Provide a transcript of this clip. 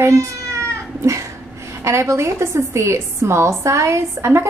And I believe this is the small size. I'm not